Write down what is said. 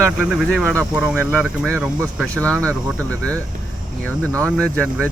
தமிழ்நாட்டிலேருந்து விஜயவாடா போகிறவங்க எல்லாருக்குமே ரொம்ப ஸ்பெஷலான ஒரு ஹோட்டல் இது. இங்கே வந்து non veg and veg.